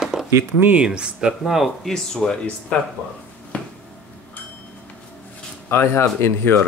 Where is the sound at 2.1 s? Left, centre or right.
Centre.